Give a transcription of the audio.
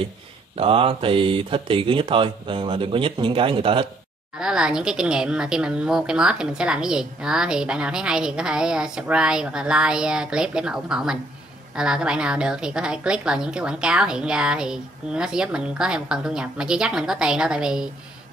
Đó, thì thích thì cứ nhích thôi, mà đừng có nhích những cái người ta thích. Đó là những cái kinh nghiệm mà khi mình mua cây mod thì mình sẽ làm cái gì. Đó, thì bạn nào thấy hay thì có thể subscribe hoặc là like clip để mà ủng hộ mình. Hoặc là các bạn nào được thì có thể click vào những cái quảng cáo hiện ra thì nó sẽ giúp mình có thêm một phần thu nhập, mà chưa chắc mình có tiền đâu, tại vì.